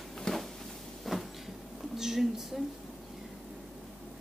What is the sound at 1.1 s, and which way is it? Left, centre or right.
Cupboard open or close, centre.